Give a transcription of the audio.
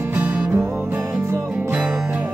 Romance a world.